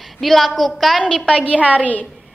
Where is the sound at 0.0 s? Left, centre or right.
Centre.